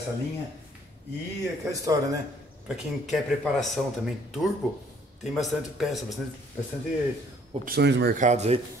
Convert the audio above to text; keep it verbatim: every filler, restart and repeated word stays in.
Essa linha. E aquela história, né? Pra quem quer preparação também, turbo, tem bastante peça, bastante, bastante opções no mercado aí.